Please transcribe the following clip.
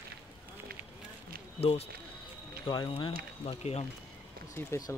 दोस्त जो आए हुए हैं, बाकी हम इसी पे चल।